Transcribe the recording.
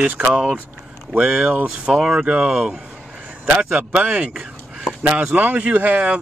It's called Wells Fargo. That's a bank. Now, as long as you have